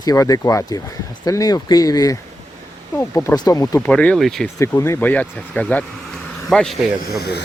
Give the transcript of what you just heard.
Адекватів. Остальні в Києві, ну, по-простому тупорили чи сцикуни, бояться сказати. Бачите, як зробили.